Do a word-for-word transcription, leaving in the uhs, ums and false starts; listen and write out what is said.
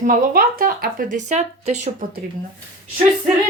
Маловато, а п'ятдесят те, що потрібно. Щось.